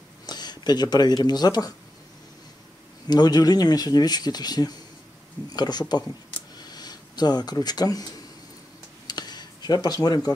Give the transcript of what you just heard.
Опять же проверим на запах. На удивление, у меня сегодня вещи какие-то все хорошо пахнут. Так, ручка. Сейчас посмотрим, как.